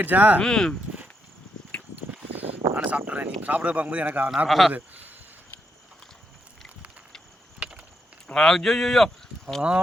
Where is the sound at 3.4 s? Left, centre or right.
Right.